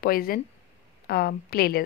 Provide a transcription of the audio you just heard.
Poison playlist.